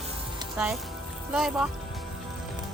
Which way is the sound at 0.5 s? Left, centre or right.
Centre.